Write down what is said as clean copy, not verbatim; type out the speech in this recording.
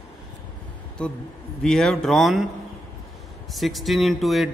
So we have drawn 16 into 8.